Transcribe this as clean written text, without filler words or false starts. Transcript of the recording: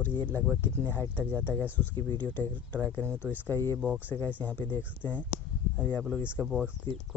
और ये लगभग कितने हाइट तक जाता है गाइस उसकी वीडियो ट्राई करेंगे। तो इसका ये बॉक्स है गाइस, यहाँ पे देख सकते हैं। अभी आप लोग इसका बॉक्स की।